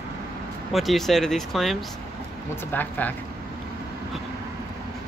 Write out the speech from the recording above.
What do you say to these claims? What's a backpack?